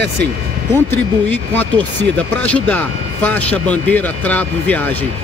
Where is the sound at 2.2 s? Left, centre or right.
Centre.